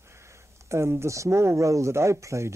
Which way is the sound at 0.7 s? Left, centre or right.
Right.